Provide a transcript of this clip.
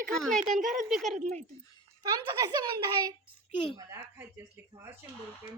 खात नाही आणि घरात बी करत नाही, आमचा काय संबंध आहे की? मला खायची असली खावा, 100 रुपये.